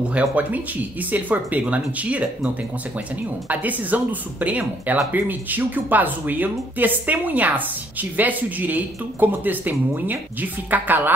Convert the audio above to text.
O réu pode mentir. E se ele for pego na mentira, não tem consequência nenhuma. A decisão do Supremo, ela permitiu que o Pazuello testemunhasse, tivesse o direito, como testemunha, de ficar calado.